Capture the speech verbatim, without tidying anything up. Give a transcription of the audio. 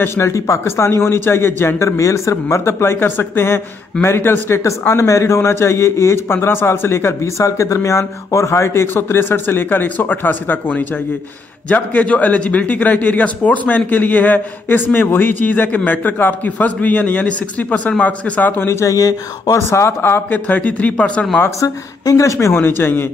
Nationality Pakistani होनी चाहिए, gender male, सिर्फ मर्द अप्लाई कर सकते हैं, marital status unmarried होना चाहिए, एज पंद्रह साल से लेकर बीस साल के दरमियान और हाइट एक सौ तिरसठ से लेकर एक सौ अट्ठासी तक होनी चाहिए। जबकि जो eligibility criteria sportsman के लिए है, इसमें वही चीज़ है कि मैट्रिक आपकी फर्स्ट डिवीजन यानी sixty percent marks के साथ होनी चाहिए और साथ आपके thirty three percent marks English में होने चाहिए।